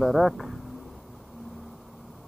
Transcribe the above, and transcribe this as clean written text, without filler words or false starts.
Roberek.